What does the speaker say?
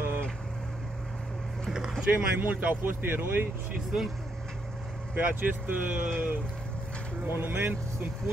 Cei mai mulți au fost eroi și sunt pe acest monument, sunt.